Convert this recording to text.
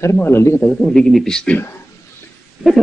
Θέρμο, αλλά λίγα τα λίγη είναι οι πιστοί. Έκανα.